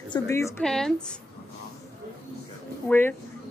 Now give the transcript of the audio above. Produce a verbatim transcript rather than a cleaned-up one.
So these pants with.